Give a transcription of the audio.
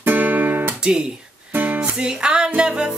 D. See, I never